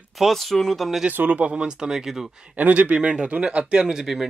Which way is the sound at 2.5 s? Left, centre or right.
Right.